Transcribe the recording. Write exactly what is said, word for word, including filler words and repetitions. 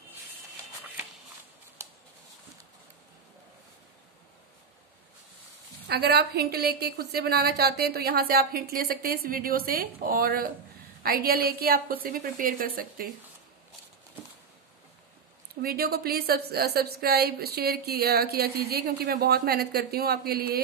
अगर आप हिंट लेके खुद से बनाना चाहते हैं तो यहाँ से आप हिंट ले सकते हैं इस वीडियो से, और आइडिया लेके आप खुद से भी प्रिपेयर कर सकते हैं। वीडियो को please subscribe share किया, किया कीजिए, क्योंकि मैं बहुत मेहनत करती हूँ आपके लिए।